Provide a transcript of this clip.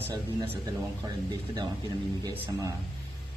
Sardinas at dalawang corned beef daw ang pinamimigay sa mga